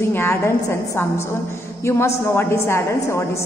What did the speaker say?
Addends and sums. You must know what is addends, what is